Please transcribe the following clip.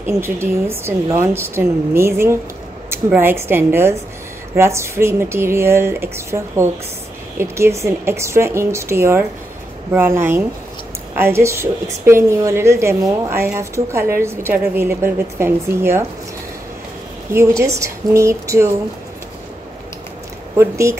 Introduced and launched an amazing bra extenders, rust-free material, extra hooks. It gives an extra inch to your bra line. I'll just explain you a little demo. I have two colors which are available with Femzy here. You just need to put the